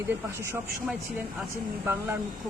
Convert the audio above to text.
এদের পাশে সব সময় ছিলেন, আছেন। উনি বাংলার মুখ্য।